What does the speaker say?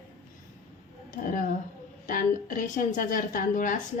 तर रेशनचा जर तांदूळ असला.